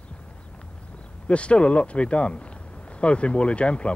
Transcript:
There's still a lot to be done, both in Woolwich and Plumwood.